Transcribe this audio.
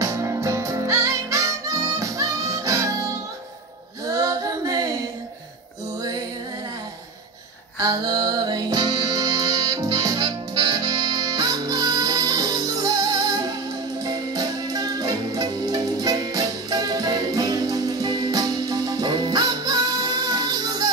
I ain't never, never loved a man the way that I love you. I found the love. I found the love.